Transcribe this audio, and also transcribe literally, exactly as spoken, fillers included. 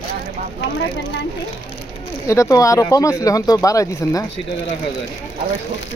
কম রাখবেন না আন্টি? এটা তো আরো কম আছিল, এখন তো বাড়াই দিছেন না? আশি টাকা রাখা যায়।